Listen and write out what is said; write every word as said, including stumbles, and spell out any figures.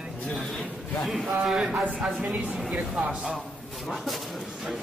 Uh, as, as many as you can get across.